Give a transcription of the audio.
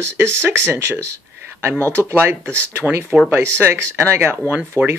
is 6 inches. I multiplied this 24 by 6 and I got 144.